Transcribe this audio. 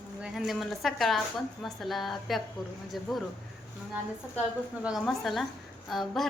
मग ह्यांनी म्हणलं सकाळ आपण मसाला पॅक करू, म्हणजे भरू. मग आम्ही सकाळपासून बघा मसाला भर.